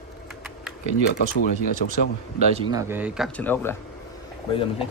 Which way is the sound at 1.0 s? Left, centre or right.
Left.